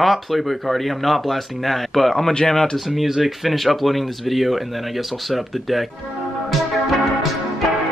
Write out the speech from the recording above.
Not Playboi Carti, I'm not blasting that, but I'm gonna jam out to some music, finish uploading this video, and then I guess I'll set up the deck.